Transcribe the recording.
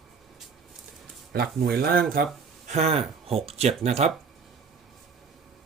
หลักหน่วยล่างครับ 5 6 7 นะครับ